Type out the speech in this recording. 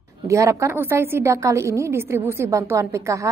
Diharapkan usai sidak kali ini distribusi bantuan PKH